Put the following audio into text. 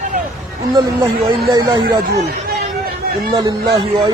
ইন্না লিল্লাহি ওয়া ইন্না ইলাইহি রাজিউন। ইন্না লিল্লাহি ওয়া।